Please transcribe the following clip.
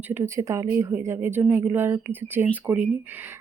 টুছে তাহলেই হয়ে যাবে। এর জন্য এগুলো আর কিছু চেঞ্জ করিনি।